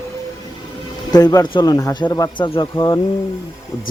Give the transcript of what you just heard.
তো এইবার চলুন, হাঁসের বাচ্চা যখন